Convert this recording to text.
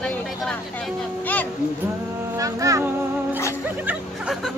Udah itu lanjutnya itu. N. Nangka.